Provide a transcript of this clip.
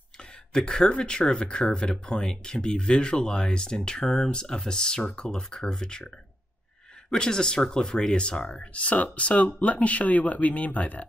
The curvature of a curve at a point can be visualized in terms of a circle of curvature, which is a circle of radius r. So let me show you what we mean by that.